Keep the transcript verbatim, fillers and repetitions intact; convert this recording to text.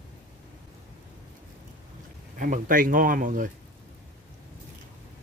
Ăn bằng tay ngon mọi người.